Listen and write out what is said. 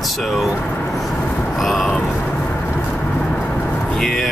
So, yeah.